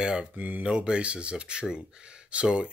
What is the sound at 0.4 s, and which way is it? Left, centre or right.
Speech, right.